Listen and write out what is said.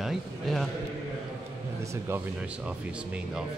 Right? Yeah. There's a governor's office, main office.